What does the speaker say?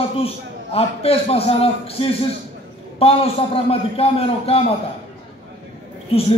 Τους απέσπασαν αυξήσεις πάνω στα πραγματικά μεροκάματα. Στους